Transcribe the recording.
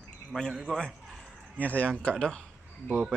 Banyak juga eh. Ni saya angkat dah.